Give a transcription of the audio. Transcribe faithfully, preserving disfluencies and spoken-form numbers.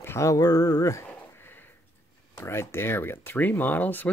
Power. Right there, we got three models with